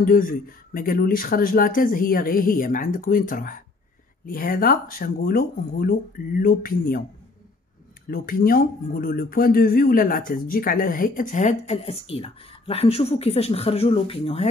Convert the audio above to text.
De vue. ما قالوليش خرج la thèse، هي غير هي، ما عندك وين تروح. لهذا شنقولوا؟ نقولوا l'opinion. L'opinion، نقولوا le point de vue ولا la thèse. تجيك على هيئة هاد الأسئلة. راح نشوفوا كيفاش نخرجوا l'opinion.